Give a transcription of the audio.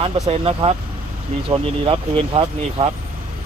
ล้านเปอร์เซ็นต์นะครับ มีชนยินดีรับคืนครับนี่ครับ